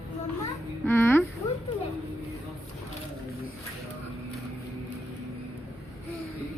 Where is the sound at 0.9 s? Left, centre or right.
Centre.